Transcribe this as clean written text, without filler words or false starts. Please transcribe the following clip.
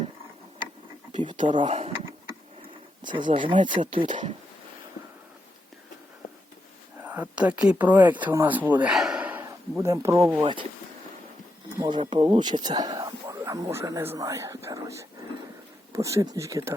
Півтора. Це зажметься тут. От такий проект у нас буде. Будемо пробувати. Може, получится, а може, не знаю. Короче. Подшипнички так.